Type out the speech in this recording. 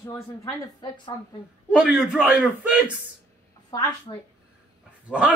I'm trying to fix something. What are you trying to fix? A flashlight. A